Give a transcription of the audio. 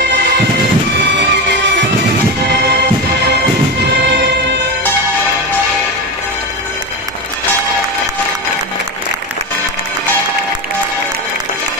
(no speech)